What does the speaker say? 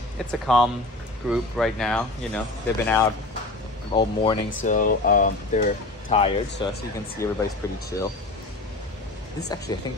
It's a calm group right now, you know, they've been out all morning, so they're tired. So as you can see, everybody's pretty chill. This is actually, I think,